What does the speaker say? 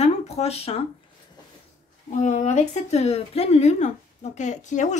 Vraiment proche, hein. Avec cette pleine lune, donc, qui est